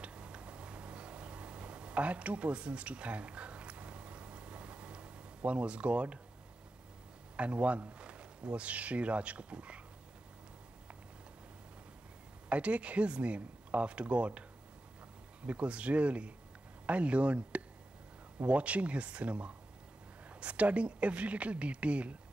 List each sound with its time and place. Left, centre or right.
0.0 s a sound: right
7.3 s speech: right
12.4 s speech: right
15.4 s speech: right